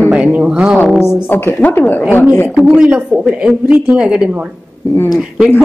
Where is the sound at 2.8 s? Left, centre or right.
Centre.